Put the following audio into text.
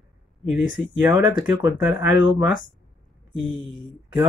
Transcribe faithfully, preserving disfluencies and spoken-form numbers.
Y le dice, y ahora te quiero contar algo más y que va